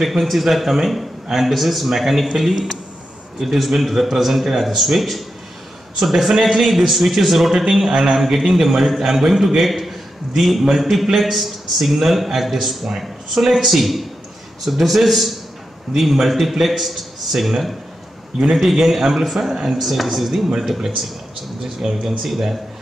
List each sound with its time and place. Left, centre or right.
0.0 s a man's voice: centre
3.9 s a man's voice: centre